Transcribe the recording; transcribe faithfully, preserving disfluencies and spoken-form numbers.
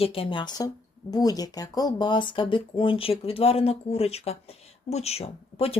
Будь-яке м'ясо, будь-яке колбаска, бекончик, відварена курочка, будь-що. Потім.